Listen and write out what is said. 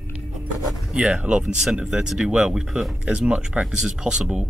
Yeah, a lot of incentive there to do well. We put as much practice as possible.